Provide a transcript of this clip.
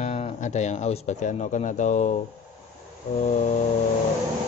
Ada yang aus bagian noken atau.